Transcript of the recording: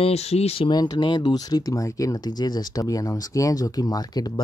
Shri cement ने दूसरी तिमाही के नतीजे जस्ट अभी अनाउंस किए हैं, जो कि मार्केट।